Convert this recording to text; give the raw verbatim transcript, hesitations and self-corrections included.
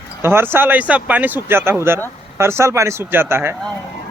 तो हर साल ऐसा पानी सूख जाता है उधर? हर साल पानी सूख जाता है।